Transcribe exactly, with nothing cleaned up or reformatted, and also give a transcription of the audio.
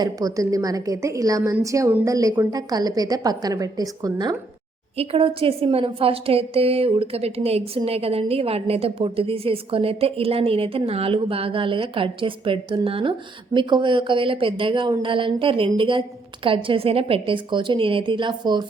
సరిపోతుంది మనకైతే. ఇలా మంచిగా ఉండలు లేకుండా కలిపి అయితే పక్కన పెట్టేసుకుందాం. ఇక్కడ వచ్చేసి మనం ఫస్ట్ అయితే ఉడకబెట్టిన ఎగ్స్ ఉన్నాయి కదండి, వాటిని అయితే పొట్టు తీసేసుకొని అయితే ఇలా నేనైతే నాలుగు భాగాలుగా కట్ చేసి పెడుతున్నాను. మీకు ఒకవేళ పెద్దగా ఉండాలంటే రెండుగా కట్ చేసైనా పెట్టేసుకోవచ్చు. నేనైతే ఇలా ఫోర్.